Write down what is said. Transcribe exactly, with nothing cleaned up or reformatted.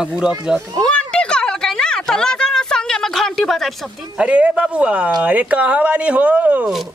गुरक जात। वो आंटी कहलकै ना त ल जाउ ना संगे में घंटी बजाब सब दिन। अरे बाबुआ, अरे कहाँ बानी हो?